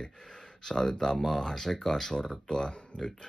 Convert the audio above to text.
Saatetaan maahan sekasortoa. Nyt.